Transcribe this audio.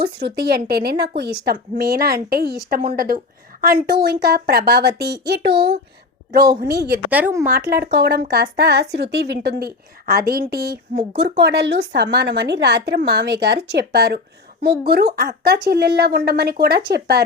శృతి అంటేనే నాకు ఇష్టం, మీనా అంటే ఇష్టం ఉండదు అంటూ ఇంకా ప్రభావతి ఇటు రోహిణి ఇద్దరూ మాట్లాడుకోవడం కాస్త శృతి వింటుంది. అదేంటి ముగ్గురు కోడళ్ళు సమానమని రాత్రి మామయ్య గారు చెప్పారు, ముగ్గురు అక్క చెల్లెల్లా ఉండమని కూడా చెప్పారు.